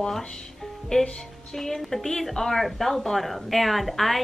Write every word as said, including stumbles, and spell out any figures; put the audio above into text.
Wash-ish jeans, but these are bell bottom, and I